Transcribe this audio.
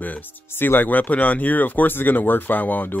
Best. See, like when I put it on here, of course it's gonna work fine while I'm doing